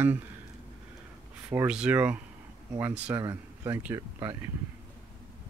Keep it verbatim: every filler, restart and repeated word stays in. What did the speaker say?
Four zero one seven. Thank you. Bye.